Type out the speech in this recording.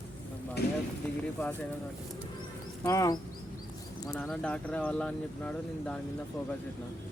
బాగానే degree pass అయినా sir. మా నాన్న డాక్టర్ అవ్వాలా అని చెప్పినాడు, నేను దాని మీద ఫోకస్ పెట్టినా.